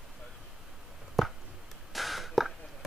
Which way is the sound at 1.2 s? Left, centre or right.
Centre.